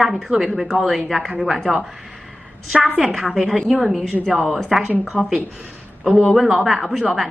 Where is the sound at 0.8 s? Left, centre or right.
Centre.